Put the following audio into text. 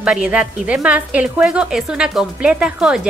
Variedad y demás, el juego es una completa joya.